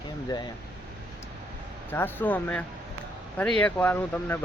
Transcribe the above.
કેમ જાય જાશું અમે ફરી એકવાર હું તમને.